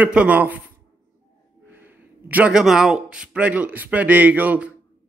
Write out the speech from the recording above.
Strip them off, drag them out, spread eagled.